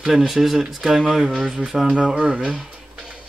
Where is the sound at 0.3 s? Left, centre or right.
Centre.